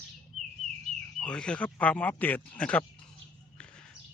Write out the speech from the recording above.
โอเคครับพามาอัปเดตนะครับ